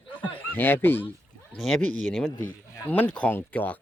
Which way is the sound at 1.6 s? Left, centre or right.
Centre.